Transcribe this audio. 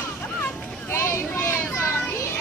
Come on.